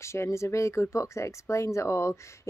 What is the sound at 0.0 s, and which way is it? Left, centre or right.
Speech, left.